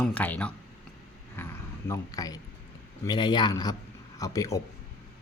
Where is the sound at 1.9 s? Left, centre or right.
Centre.